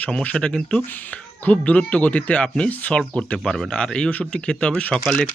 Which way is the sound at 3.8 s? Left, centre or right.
Centre.